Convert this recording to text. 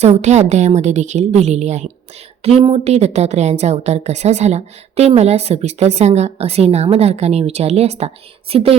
चौथ्या अध्यायामध्ये देखील दिलेली आहे. त्रिमूर्ती दत्तात्रयांचा अवतार कसा झाला ते मला सविस्तर सांगा असे नामधारकाने विचारले असता सिद्ध.